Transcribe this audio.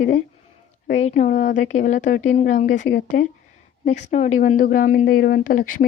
ಇದೆ. ವೆಯ್ಟ್ ನೋಡೋದಾದರೆ ಕೇವಲ 13 ಗ್ರಾಮ್ಗೆ ಸಿಗುತ್ತೆ. ನೆಕ್ಸ್ಟ್ ನೋಡಿ, 1 ಗ್ರಾಮಿಂದ ಇರುವಂಥ ಲಕ್ಷ್ಮಿ.